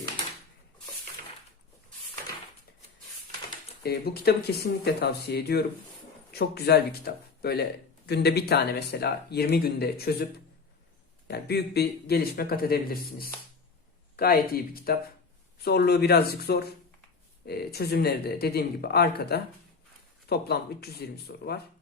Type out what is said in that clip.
Bu kitabı kesinlikle tavsiye ediyorum. Çok güzel bir kitap. Böyle günde bir tane mesela 20 günde çözüp yani büyük bir gelişme kat edebilirsiniz. Gayet iyi bir kitap. Zorluğu birazcık zor. Çözümleri de dediğim gibi arkada. Toplam 320 soru var.